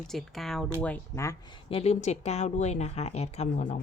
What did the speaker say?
79 ด้วยนะ อย่าลืม 79 ด้วยนะคะ แอดคำนวณออก